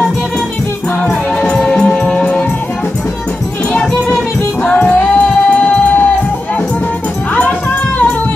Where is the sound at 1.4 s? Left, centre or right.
Centre.